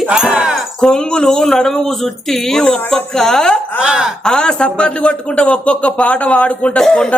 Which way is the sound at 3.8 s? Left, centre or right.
Centre.